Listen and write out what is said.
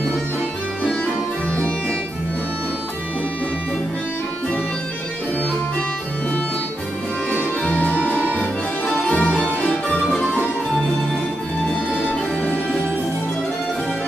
(no speech)